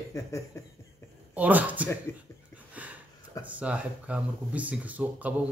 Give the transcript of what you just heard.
Orod saaxibkaa markuu bisinka soo qaban.